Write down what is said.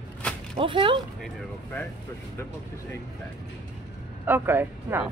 Hoeveel? €1,05 plus een dubbeltje is 1,15. Oké, nou.